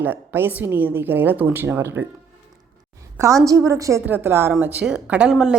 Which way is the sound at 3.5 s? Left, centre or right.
Right.